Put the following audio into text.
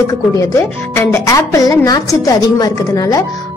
தடுக்கக்கூடியது. And ஆப்பிள்ல நார்ச்சத்து அதிகமா இருக்கிறதுனால.